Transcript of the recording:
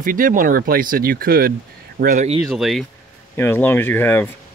If you did want to replace it, you could rather easily, you know, as long as you have